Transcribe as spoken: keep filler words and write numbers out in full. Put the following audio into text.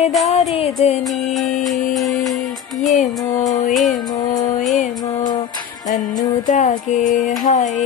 దారేదని ఏమో ఏమో ఏమో నన్ను తాకే హాయ్.